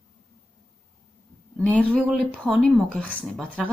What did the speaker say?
ნერვიული ფონი მოგეხსნებათ.